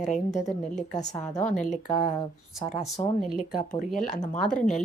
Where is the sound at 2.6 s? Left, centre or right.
Left.